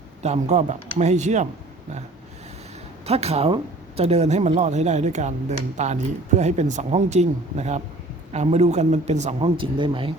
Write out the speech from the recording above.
ดำก็แบบไม่ให้เชื่อมนะ ถ้าขาวจะเดินให้มันรอดให้ได้ด้วยการเดินตานี้เพื่อให้เป็น2ห้องจริงนะครับ มาดูกันมันเป็น2ห้องจริงได้ไหม